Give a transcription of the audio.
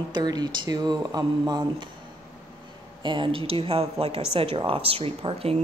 $132 a month. And you do have, like I said, your off-street parking.